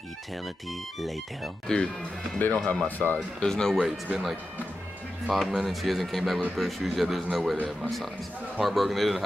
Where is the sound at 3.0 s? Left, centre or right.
Left.